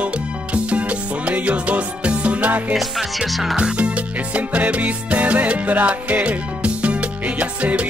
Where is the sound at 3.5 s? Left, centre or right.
Centre.